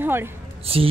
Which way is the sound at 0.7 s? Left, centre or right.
Right.